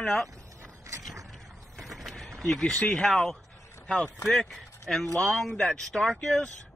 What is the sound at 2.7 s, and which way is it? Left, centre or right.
Speech, left.